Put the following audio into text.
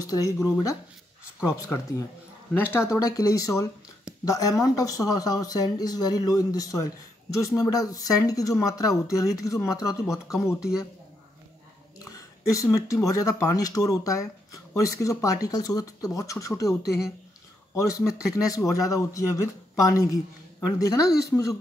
इस तरह की ग्रो बेटा क्रॉप्स करती हैं। नेक्स्ट आता है बेटा clay soil. The amount of sand is very low in this soil. जो इसमें बेटा सैंड की जो मात्रा होती है, रेत की जो मात्रा होती है बहुत कम होती है। इस मिट्टी में बहुत ज़्यादा पानी स्टोर होता है और इसके जो पार्टिकल्स होते हैं तो बहुत छोटे छोटे होते हैं और इसमें थिकनेस भी बहुत ज़्यादा होती है विद पानी की। हमने देखा ना इसमें जो।